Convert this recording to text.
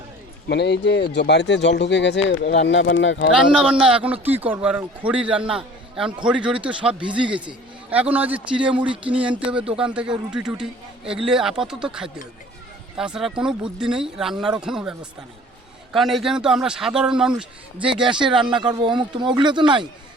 মানে এই যে বাড়িতে জল ঢুকে গেছে, রান্না বান্না খাওয়া দাওয়া? রান্না বান্না এখনো কী করবো, আর খড়ির রান্না, এখন খড়ি টড়ি তো সব ভিজে গেছে। এখন হয় যে চিড়ে মুড়ি কিনে আনতে হবে দোকান থেকে, রুটি টুটি এগুলো আপাতত খাইতে হবে, তাছাড়া কোনো বুদ্ধি নেই, রান্নারও কোনো ব্যবস্থা নেই। কারণ এখানে তো আমরা সাধারণ মানুষ যে গ্যাসে রান্না করবো অমুক তমুক ওগুলো তো নাই।